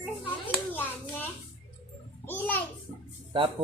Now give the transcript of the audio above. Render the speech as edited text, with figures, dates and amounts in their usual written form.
Natin yan, eh. Ilay. Tapos,